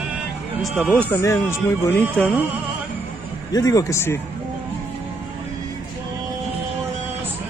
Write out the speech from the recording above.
Esta voz también es muy bonita, ¿no? Yo digo que sí.